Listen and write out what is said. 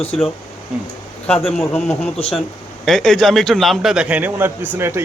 ছিল খাদেম মরহুম মোহাম্মদ হোসেন। এই যে আমি একটু নামটা দেখাইনি, ওনার পিছনে একটা।